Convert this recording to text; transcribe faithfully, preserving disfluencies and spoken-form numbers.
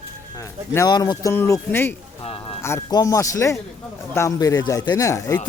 নেওয়ার মতন লোক নেই, আর কম আসলে দাম বেড়ে যায়, তাই না? এই।